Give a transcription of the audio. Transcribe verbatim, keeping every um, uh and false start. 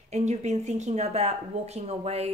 And you've been thinking about walking away.